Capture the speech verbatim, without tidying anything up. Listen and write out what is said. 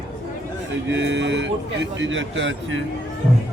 এই যে এই- এই যে একটা আছে।